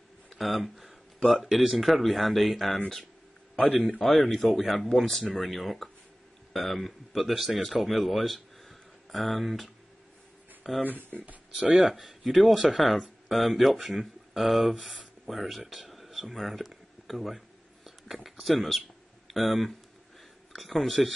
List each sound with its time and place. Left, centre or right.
0.3 s speech: centre
4.0 s speech: centre
10.8 s speech: right
11.7 s speech: centre
17.8 s a sound: centre
20.5 s speech: centre